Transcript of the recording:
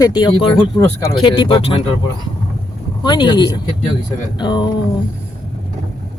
খেতিয়কৰ বহুত পুৰস্কাৰ পাইছে খেতি পথাৰ। গভমেণ্টৰ পৰা। হয় নেকি? খেতিয়ক হিচাপে। অ'।